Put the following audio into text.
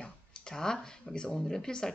자, 여기서 오늘은 필수할.